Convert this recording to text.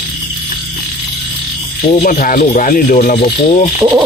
ปู่มาถ่าลูกหลานนี่โดนแล้วบ่ปู่ โอ้